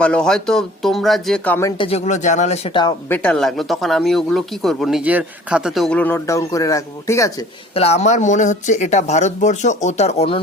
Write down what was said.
ভালো, হয়তো তোমরা যে কমেন্টে যেগুলো জানালে সেটা বেটার লাগলো, তখন আমি ওগুলো কি করব, নিজের খাতাতে ওগুলো নোট ডাউন করে রাখবো, ঠিক আছে? তাহলে আমার মনে হচ্ছে এটা ভারতবর্ষ ও তার অনন্য।